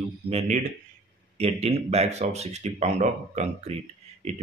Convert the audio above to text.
You may need 18 bags of 60 pound of concrete. It